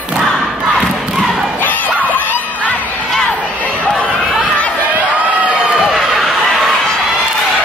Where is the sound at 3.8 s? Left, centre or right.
Left.